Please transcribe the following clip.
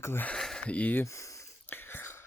І.